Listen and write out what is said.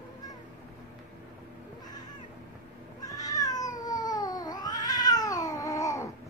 (no speech)